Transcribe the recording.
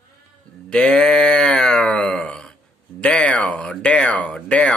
Dare, dare, dare, dare.